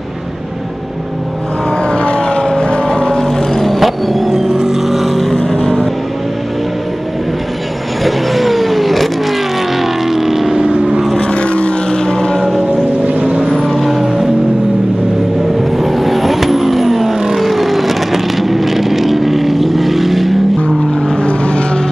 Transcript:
(no speech)